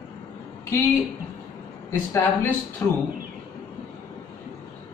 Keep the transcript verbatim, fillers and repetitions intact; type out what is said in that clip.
कि establish through.